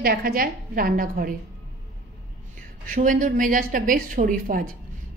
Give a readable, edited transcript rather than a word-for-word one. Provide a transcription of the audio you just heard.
দেখা যায় রান্নাঘরে। শুভেন্দুর মেজাজটা বেশ শরীফ আজ।